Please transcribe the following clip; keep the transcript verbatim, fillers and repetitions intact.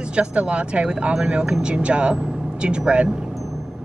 It's just a latte with almond milk and ginger, gingerbread.